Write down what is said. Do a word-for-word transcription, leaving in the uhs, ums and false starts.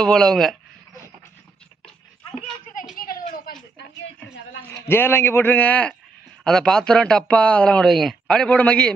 போல அவங்க. ஜேர்லாம் இங்கே போட்டுருங்க. அந்த பாத்திரம் டப்பா அதெல்லாம் கொண்டு வைங்க. அப்படியே போடு மகி.